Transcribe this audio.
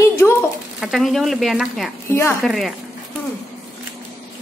Hijau. Kacang hijau lebih enak ya? Iya. Seger ya?